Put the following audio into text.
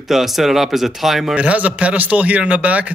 Set it up as a timer. It has a pedestal here in the back.